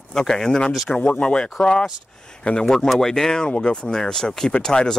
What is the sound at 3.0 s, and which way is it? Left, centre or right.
Speech, centre.